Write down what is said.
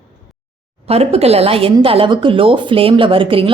பருப்புகளெல்லாம் எந்த அளவுக்கு லோ ஃப்ளேமில் வறுக்கிறீங்களோ.